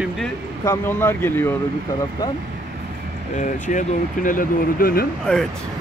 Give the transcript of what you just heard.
Şimdi kamyonlar geliyor öbür taraftan. Şeye doğru, tünele doğru dönün. Evet.